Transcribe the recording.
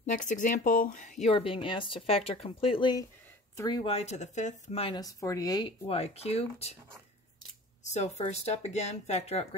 Next example, you are being asked to factor completely 3y to the fifth minus 48y cubed. So first up again, factor out.